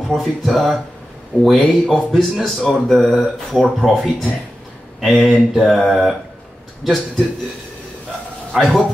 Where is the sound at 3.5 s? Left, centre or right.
Right.